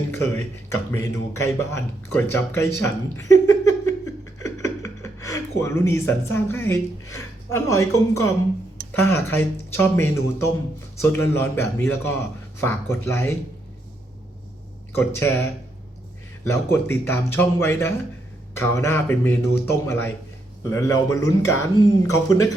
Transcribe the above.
เคยกับเมนูใกล้บ้านก๋วยจั๊บใกล้ฉัน ครัวอรุณีสรรสร้างให้ อร่อยกลมกล่อมถ้าหากใครชอบเมนูต้มสดร้อนๆแบบนี้แล้วก็ฝากกดไลค์ กดแชร์ แล้วกดติดตามช่องไว้นะคราวหน้าเป็นเมนูต้มอะไร แล้วเรามาลุ้นกัน ขอบคุณนะ